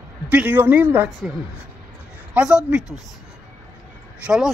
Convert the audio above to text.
בריונים ועצלנים. אז עוד מיתוס. 3.